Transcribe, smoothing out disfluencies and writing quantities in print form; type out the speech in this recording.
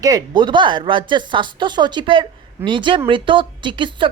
Gate. বুধবার রাজ্যের স্বাস্থ্য সচিবের নিজে মৃত চিকিৎসক।